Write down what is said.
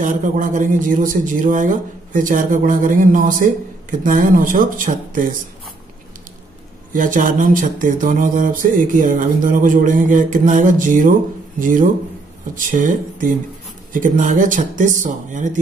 4 का गुणा करेंगे 0 से 0 आएगा, फिर 4 का गुणा करेंगे 9 से कितना आएगा, 9 चौक 36 या 4 9 36, दोनों तरफ से एक ही आएगा। अब इन दोनों को जोड़ेंगे कितना आएगा, 0 0 6 3, ये कितना आ गया 3600, यानी।